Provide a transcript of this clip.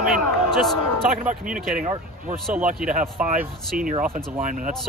I mean, just talking about communicating, we're so lucky to have 5 senior offensive linemen. That's